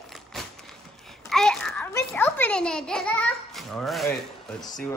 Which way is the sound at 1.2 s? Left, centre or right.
Centre.